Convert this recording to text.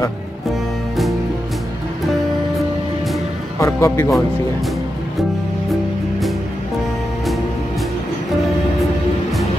और कॉपी कौन सी है।